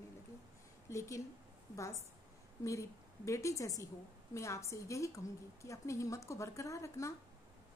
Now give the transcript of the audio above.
लगे। लेकिन बस मेरी बेटी जैसी हो, मैं आपसे यही कहूँगी कि अपनी हिम्मत को बरकरार रखना।